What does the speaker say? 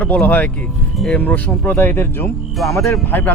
বলা হয় কি এই ম্রো সম্প্রদায়দের জুম। তো আমাদের ভাই।